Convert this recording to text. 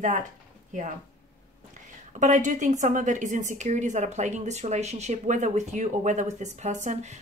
That, yeah. But I do think some of it is insecurities that are plaguing this relationship, whether with you or whether with this person.